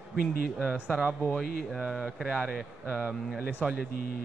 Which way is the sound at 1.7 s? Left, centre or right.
Centre.